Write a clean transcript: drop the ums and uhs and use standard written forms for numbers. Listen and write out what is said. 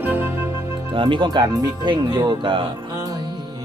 มีโครงการมิกเพลงอยู่ก็